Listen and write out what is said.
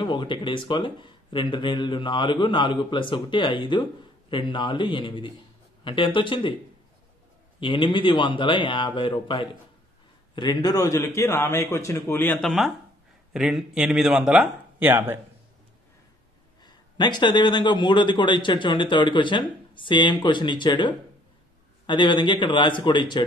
ఒకటి ఇక్కడ వేసుకోవాలి. 2 2 4, 4 + 1 5, 2 4 8, అంటే ఎంత వచ్చింది? 850 రూపాయలు. 2 రోజులకి రామయ్యకి వచ్చిన కూలీ ఎంతమ్మా? 850. నెక్స్ట్ అదేవిధంగా మూడోది కూడా ఇచ్చాడు చూడండి, third question same question ఇచ్చాడు. అదేవిధంగా ఇక్కడ రాసి కూడా ఇచ్చాడు.